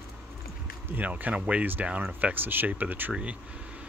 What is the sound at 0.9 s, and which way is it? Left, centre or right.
Speech, right.